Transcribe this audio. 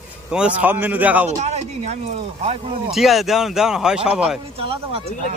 তোমাদের সব মেনু দেখাবো। ঠিক আছে, দাও দাও, হয় সব হয়। চালাতে পারছি না।